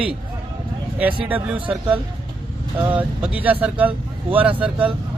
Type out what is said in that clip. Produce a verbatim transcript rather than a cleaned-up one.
એસીડબ્લ્યુ circle, અ, બગીચા circle, ફુવારા circle.